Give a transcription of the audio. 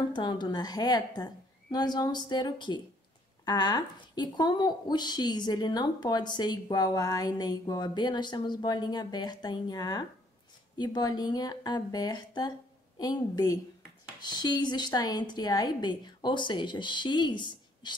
Na reta, nós vamos ter o quê? A, e como o x ele não pode ser igual a A e nem igual a B, nós temos bolinha aberta em A e bolinha aberta em B. X está entre A e B, ou seja, x